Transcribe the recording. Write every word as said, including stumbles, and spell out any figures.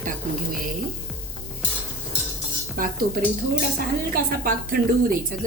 टाकून घेऊया हे. पाक तोपर्यंत थोडासा हलकासा पाक थंड होऊ द्यायचा.